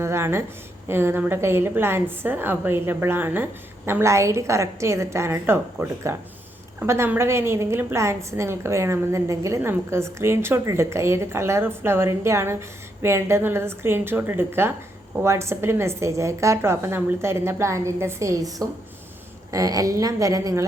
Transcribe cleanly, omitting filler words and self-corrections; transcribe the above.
നമ്മുടെ കയ്യിൽ plants available ആണ്. നമ്മൾ ID correct ചെയ്തിട്ടാണ് കേട്ടോ കൊടുക്കുക. അപ്പോൾ നമ്മുടെ കയ്യിൽ ഏതെങ്കിലും പ്ലാന്റ്സ് നിങ്ങൾക്ക് വേണമെന്നുണ്ടെങ്കിൽ നമുക്ക് സ്ക്രീൻഷോട്ട് എടുക്കുക. ഏത് കളർ ഫ്ലവറിന്റെ ആണ് വേണ്ടതെന്നുള്ളത് സ്ക്രീൻഷോട്ട് എടുക്കുക, വാട്സപ്പിൽ മെസ്സേജ് അയക്കുക കേട്ടോ. അപ്പോൾ നമ്മൾ തരുന്ന പ്ലാന്റിന്റെ സൈസും എല്ലാം തന്നെ നിങ്ങൾ.